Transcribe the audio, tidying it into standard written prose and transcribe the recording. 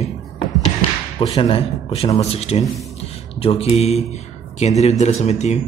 Question है question number 16, जो कि केंद्रीय विद्यालय समिति।